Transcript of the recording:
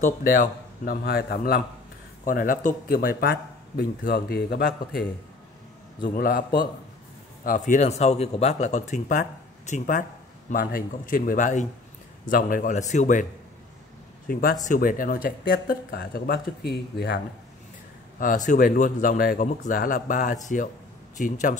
Laptop Dell 5285. Con này laptop kiêm iPad. Bình thường thì các bác có thể dùng nó là Apple. Phía đằng sau kia của bác là con ThinkPad. ThinkPad màn hình cũng trên 13 inch. Dòng này gọi là siêu bền. ThinkPad siêu bền, em đang chạy test tất cả cho các bác trước khi gửi hàng đấy. Siêu bền luôn. Dòng này có mức giá là 3 triệu 900.